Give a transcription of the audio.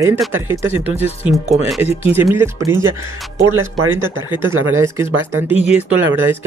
40 tarjetas, entonces 15.000 de experiencia por las 40 tarjetas, la verdad es que es bastante. Y esto la verdad es que